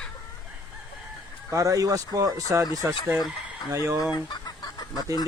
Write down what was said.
Para iwas po sa disaster ngayong matindi.